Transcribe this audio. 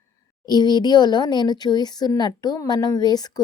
ఈ వీడియోలో నేను చూపిస్తున్నట్టు మనం వేసుకు.